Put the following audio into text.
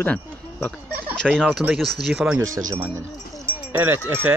Bak çayın altındaki ısıtıcıyı falan göstereceğim annene. Evet Efe.